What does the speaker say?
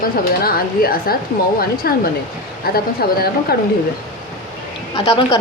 पण साबुदाणा अगदी असाच मऊ आणि छान बनेल. आता आपण साबुदाणा पण काढून घेऊया. आता आपण.